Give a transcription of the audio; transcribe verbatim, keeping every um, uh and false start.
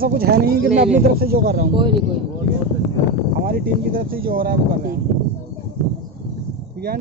ऐसा कुछ है नहीं कि मैं अपनी तरफ से जो कर रहा हूँ। कोई नहीं, कोई नहीं। हमारी टीम की तरफ से जो हो रहा है वो कर रहे हैं, ठीक है।